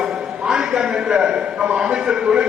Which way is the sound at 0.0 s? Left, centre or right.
Centre.